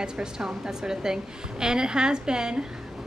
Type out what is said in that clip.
First home, that sort of thing. And it has been